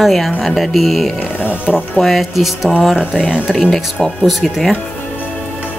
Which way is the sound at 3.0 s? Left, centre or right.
Centre.